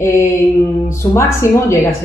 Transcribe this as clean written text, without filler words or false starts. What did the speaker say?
En su máximo llega a